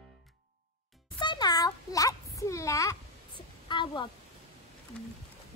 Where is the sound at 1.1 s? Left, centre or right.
Centre.